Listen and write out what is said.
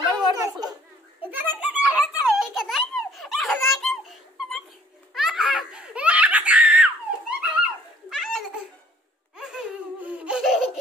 అసలు.